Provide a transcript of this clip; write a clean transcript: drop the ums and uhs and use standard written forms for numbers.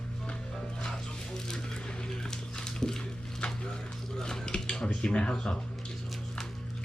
เอาไปกินไหมครับต่อ